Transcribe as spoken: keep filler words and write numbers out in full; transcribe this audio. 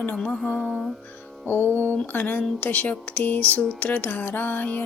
नमः. ॐ अनंतशक्तिसूत्रधाराय.